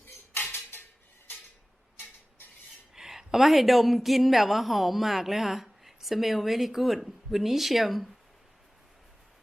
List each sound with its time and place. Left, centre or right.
0.5 s dishes: left
2.9 s a woman's voice: centre